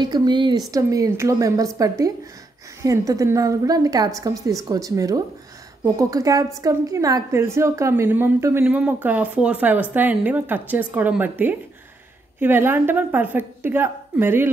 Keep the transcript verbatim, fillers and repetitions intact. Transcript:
మీకు మీ ఇష్టం, మీ ఇంట్లో మెంబర్స్ బట్టి ఎంత తిన్నారు కూడా అన్ని క్యాప్సికమ్స్ తీసుకోవచ్చు మీరు. ఒక్కొక్క క్యాప్సికమ్కి నాకు తెలిసి ఒక minimum to minimum ఒక ఫోర్ ఫైవ్ వస్తాయండి మనం కట్ చేసుకోవడం బట్టి. ఇవి ఎలా అంటే మనం పర్ఫెక్ట్గా మరీ.